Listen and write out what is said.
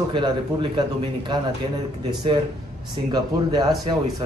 Que la República Dominicana tiene de ser Singapur de Asia o Israel.